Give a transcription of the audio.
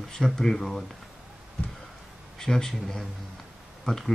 Вся природа, вся Вселенная.